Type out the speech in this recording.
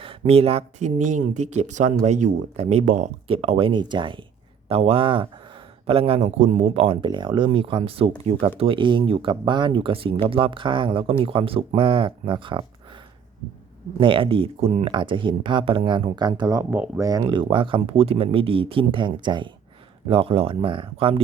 มีรักที่นิ่งที่เก็บซ่อนไว้อยู่ แต่ไม่บอกเก็บเอาไว้ในใจ แต่ว่า พลังงานของคุณ move on ไปแล้ว เริ่มมีความสุขอยู่กับตัวเองอยู่กับบ้านอยู่กับสิ่งรอบๆข้าง แล้วก็มีความสุขมากนะครับ ในอดีตคุณอาจจะเห็นภาพพลังงานของการทะเลาะเบาะแว้ง หรือว่าคำพูดที่มันไม่ดีทิ่มแทงใจ หลอกหลอนมาความ